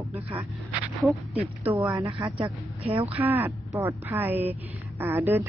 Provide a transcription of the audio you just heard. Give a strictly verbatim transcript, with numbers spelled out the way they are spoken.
นะคะ พกติดตัวนะคะ จะแคล้วคลาดปลอดภัย เดิน